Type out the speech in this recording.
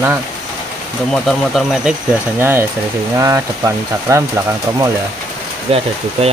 Nah, untuk motor-motor matic biasanya ya sering-seringnya depan cakram, belakang tromol ya. Tapi ada juga